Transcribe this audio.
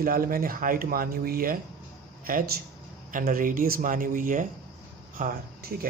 फिलहाल मैंने हाइट मानी हुई है h and radius मानी हुई है r, ठीक है।